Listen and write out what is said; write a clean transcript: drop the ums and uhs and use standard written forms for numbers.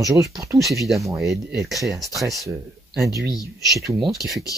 Dangereuse pour tous évidemment, et elle crée un stress induit chez tout le monde, ce qui fait